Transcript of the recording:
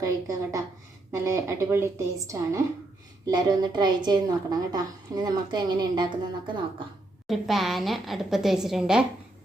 കഴിക്കുക കേട്ടോ. നല്ല അടിപൊളി ടേസ്റ്റാണ്. എല്ലാവരും ഒന്ന് ട്രൈ ചെയ്ത് നോക്കണം കേട്ടോ. ഇനി നമുക്ക് എങ്ങനെ ഉണ്ടാക്കുന്നതെന്നൊക്കെ നോക്കാം. ഒരു പാന് അടുപ്പത്ത് വെച്ചിട്ടുണ്ട്.